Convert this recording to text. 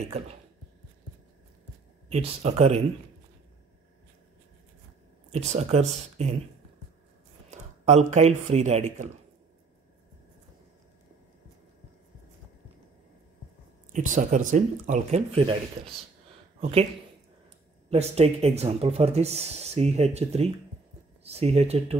It's occurs in alkyl free radical. It occurs in alkyl free radicals. Okay, let's take example for this. CH3, CH2.